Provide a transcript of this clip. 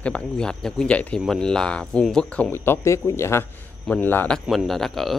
Cái bản quy hoạch nha quý vị, thì mình là vuông vức không bị tốt tiếc quý vị ha. Mình là đất ở.